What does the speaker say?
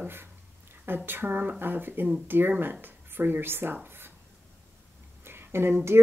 A term of endearment for yourself. And endearment.